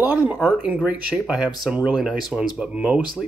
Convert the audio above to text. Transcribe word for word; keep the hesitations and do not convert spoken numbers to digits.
A lot of them aren't in great shape. I have some really nice ones, but mostly